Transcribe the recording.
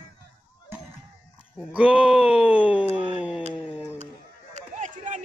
Goal.